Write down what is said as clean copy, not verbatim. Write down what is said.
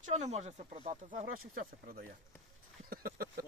Що не може це продати? За гроші все це продає.